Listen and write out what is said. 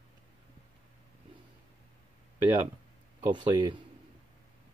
But yeah, hopefully.